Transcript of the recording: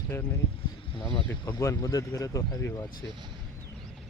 છે નહીં. અને આમાં કંઈક ભગવાન મદદ કરે તો સારી વાત છે.